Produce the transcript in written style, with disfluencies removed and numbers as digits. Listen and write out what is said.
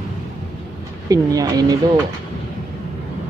Pinnya ini tuh.